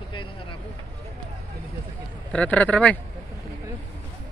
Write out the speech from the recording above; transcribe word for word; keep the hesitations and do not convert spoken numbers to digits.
Pagkain ng Arabo. Tara, tara, tara, bay.